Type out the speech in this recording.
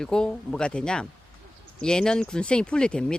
그리고 뭐가 되냐? 얘는 군생이 분리됩니다.